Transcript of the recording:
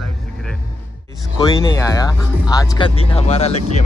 दिख रहे। कोई नहीं आया। आज का दिन हमारा लकी है।